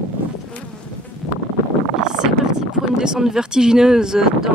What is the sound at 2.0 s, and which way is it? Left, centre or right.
Speech, right.